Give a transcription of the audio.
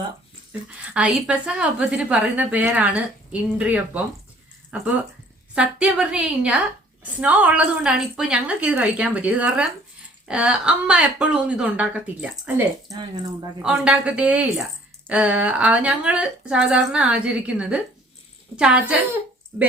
ഈ പെസഹ അപ്പത്തിന് പറയുന്ന പേരാണ് ഇൻട്രിയപ്പം. അപ്പൊ സത്യം പറഞ്ഞു കഴിഞ്ഞാൽ സ്നോ ഉള്ളത് കൊണ്ടാണ് ഇപ്പൊ ഞങ്ങൾക്ക് ഇത് കഴിക്കാൻ പറ്റിയത്. കാരണം അമ്മ എപ്പോഴും ഒന്നും ഇത് ഉണ്ടാക്കത്തില്ല അല്ലേ? ഉണ്ടാക്കത്തേയില്ല. ഞങ്ങള് സാധാരണ ആചരിക്കുന്നത് ചാച്ചൻ.